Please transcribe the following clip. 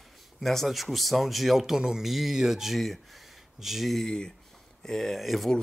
Nessa discussão de autonomia, de evolução.